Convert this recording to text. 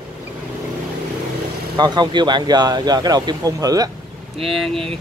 Còn không kêu bạn gờ cái đầu kim phun thử á. Nghe.